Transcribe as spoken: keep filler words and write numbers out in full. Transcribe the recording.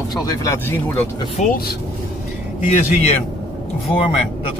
Ik zal eens even laten zien hoe dat voelt. Hier zie je voor me dat